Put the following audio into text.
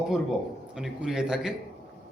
অপূর্ব, উনি কোরিয়ায় থাকে।